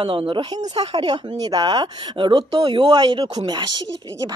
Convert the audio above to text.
원으로 행사하려 합니다. 로또 요 아이를 구매하시기.